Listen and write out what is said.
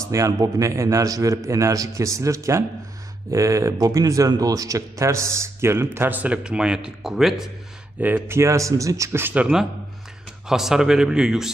Yani bobine enerji verip enerji kesilirken bobin üzerinde oluşacak ters gerilim, ters elektromanyetik kuvvet PLC'mizin çıkışlarına hasar verebiliyor.